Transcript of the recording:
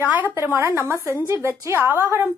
விநாயக பெருமானை நம்ம செஞ்சு வச்சு ஆவாகனம்.